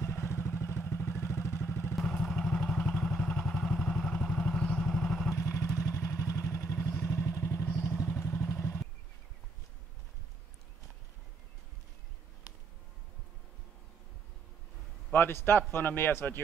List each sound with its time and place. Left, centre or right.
0.0 s vehicle: left
2.0 s vehicle: centre
5.3 s vehicle: left
15.1 s a man's voice: left